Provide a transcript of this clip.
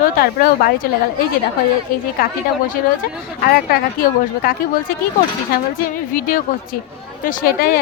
তারপরে ও বাড়ি চলে গেল। এই যে দেখো, এই যে কাকিটা বসে রয়েছে, আর একটা কাকিও বসবে। কাকি বলছে কি করছিস? আমি বলছি আমি ভিডিও করছি। তো সেটাই।